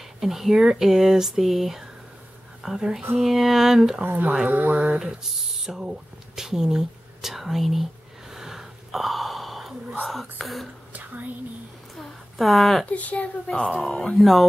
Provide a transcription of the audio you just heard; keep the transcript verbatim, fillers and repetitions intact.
And here is the other hand. Oh my word, it's so teeny tiny. Oh, look. So tiny. That, oh no.